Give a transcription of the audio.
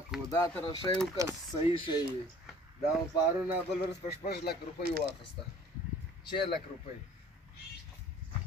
دا تر شی وکړه، صحیح شی وي. دا مو پارونه بل ورځ په 6 لک روپۍ واخیسته، 6 لک روپۍ.